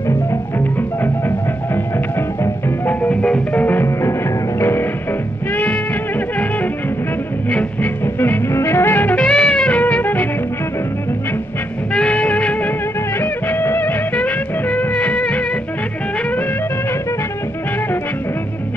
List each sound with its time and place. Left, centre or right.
2.9 s music: centre
3.6 s music: left
7.5 s music: left
9.2 s music: centre
11.9 s music: centre
13.2 s music: left